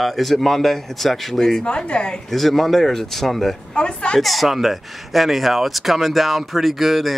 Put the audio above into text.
Is it Monday? It's actually... It's Monday. Is it Monday or is it Sunday? Oh, it's Sunday. It's Sunday. Anyhow, it's coming down pretty good.